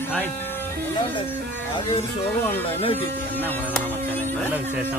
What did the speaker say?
Hi. ആകെ ഒരു ശോകമാണല്ലോ, എന്നെ പറ്റി? എന്നാ പറയണ മച്ചാനെ, നല്ല വിശേഷം.